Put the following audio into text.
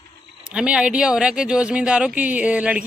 हमें आइडिया हो रहा है कि जो ज़मींदारों की लड़की।